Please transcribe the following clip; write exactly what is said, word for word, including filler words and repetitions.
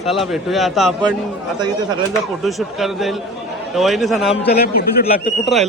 चला भेटूया आता आपण. आता इथे सगळ्यांचा फोटोशूट करत जाईल. वहिनी सण आमच्याला फोटोशूट लागतं, कुठं राहिलं?